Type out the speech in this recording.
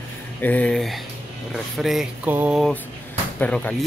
Refrescos, perro caliente.